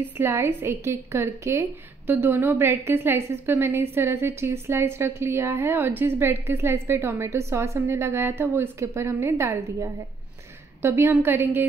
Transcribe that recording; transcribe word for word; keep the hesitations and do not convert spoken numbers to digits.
Slice एक एक करके। तो दोनों ब्रेड के स्लाइसेस पे मैंने इस तरह से चीज़ स्लाइस रख लिया है और जिस ब्रेड के स्लाइस पे टोमेटो सॉस हमने लगाया था वो इसके ऊपर हमने डाल दिया है। तो अभी हम करेंगे।